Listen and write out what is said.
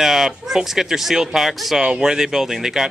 Folks get their sealed packs. What are they building? They got